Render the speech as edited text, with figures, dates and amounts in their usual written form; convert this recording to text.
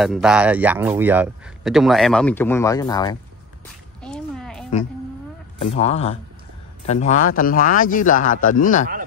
Người ta dặn luôn giờ. Nói chung là em ở miền Trung, em ở chỗ nào em? Em là Thanh Hóa. Thanh Hóa hả? Thanh Hóa với là Hà Tĩnh nè.